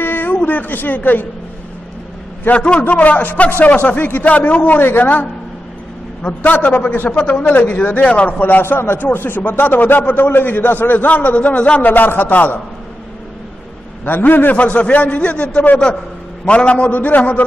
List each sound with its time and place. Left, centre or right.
0.0 s a sound: left
0.5 s speech: left
2.5 s a man's voice: left
7.1 s speech: left
11.8 s speech: left
14.0 s speech: left
14.7 s a man's voice: left